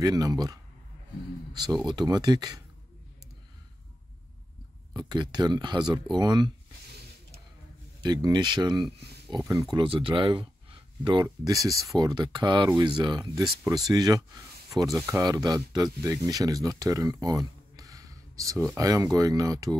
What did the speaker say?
VIN number. So automatic. Okay, turn hazard on, ignition, open, close the drive door. This is for the car with this procedure for the car that the ignition is not turning on. So I am going now to